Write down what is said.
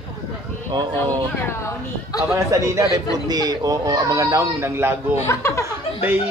Oo. Ang mga sanina rin puti. Oo, ang mga naong ng lagom. Day.